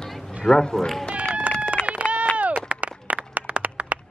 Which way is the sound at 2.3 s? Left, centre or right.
Right.